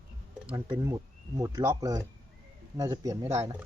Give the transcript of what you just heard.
มันเป็นหมุดล็อกเลย น่าจะเปลี่ยนไม่ได้นะ